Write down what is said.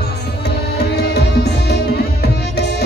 (no speech)